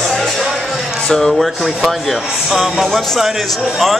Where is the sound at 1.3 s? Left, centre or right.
Centre.